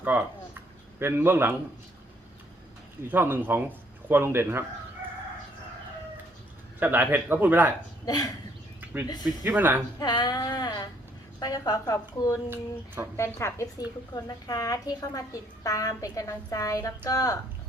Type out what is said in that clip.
ก็เป็นเบื้องหลัง อีกช่องหนึ่งของครัวลุงเด่นครับแซ่บหลายเผ็ดก็พูดไม่ได้ปิดคลิปให้หน่อย ค่ะ ป้าก็ขอขอบคุณ ครับ แฟนคลับ FC ทุกคนนะคะ ที่เข้ามาติดตามเป็นกำลังใจแล้วก็